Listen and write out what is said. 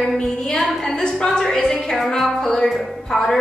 Medium, and this bronzer is a caramel colored powder.